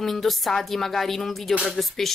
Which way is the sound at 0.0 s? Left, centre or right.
Centre.